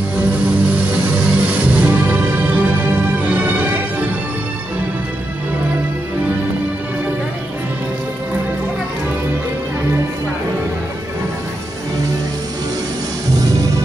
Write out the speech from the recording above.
(no speech)